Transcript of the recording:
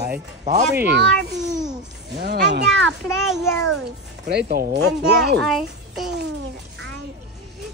Barbie. Barbie. Yeah. And there are Play-Dohs. Play-Doh. And there are things.